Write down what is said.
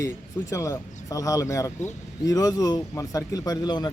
సూచనల సలహాల మేరకు ఈరోజు మన సర్కిల్ పరిధిలో ఉన్న.